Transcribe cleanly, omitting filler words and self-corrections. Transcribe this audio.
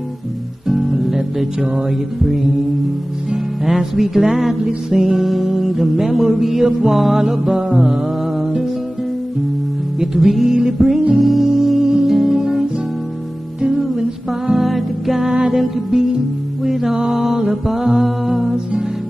Let the joy it brings as we gladly sing the memory of one of us. It really brings to inspire, to guide, and to be with all of us.